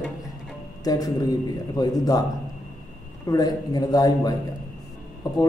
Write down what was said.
Third finger keep ചെയ്യുക. അപ്പോൾ ഇത് ദാ, ഇവിടെ ഇങ്ങനെ ദായും വായിക്കാം. അപ്പോൾ.